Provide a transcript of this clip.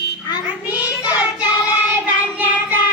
आम्ही शौचालय बांधण्याचा.